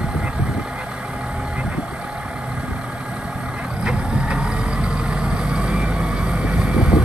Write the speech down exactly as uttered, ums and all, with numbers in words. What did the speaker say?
(no speech)